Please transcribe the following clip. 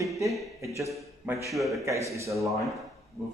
There and just make sure the case is aligned with.